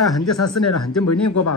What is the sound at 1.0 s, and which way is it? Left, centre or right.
Speech, left.